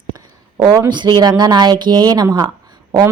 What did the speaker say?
ఓం శ్రీ రంగనాయకియే నమః. ఓం.